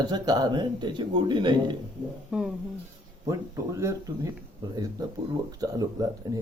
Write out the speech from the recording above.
त्याचं कारण त्याची गोडी नाही आहे. पण तो जर तुम्ही प्रयत्नपूर्वक चालवलात आणि